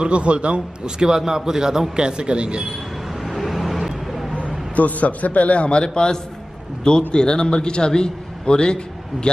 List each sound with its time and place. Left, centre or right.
0.0 s a man's voice: right
0.8 s a man's voice: right
3.3 s vehicle: centre
4.4 s a sound: left
4.8 s a man's voice: left